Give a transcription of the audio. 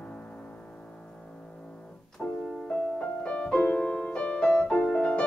(no speech)